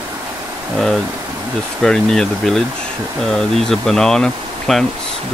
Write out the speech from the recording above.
Just very near the village. These are banana plants.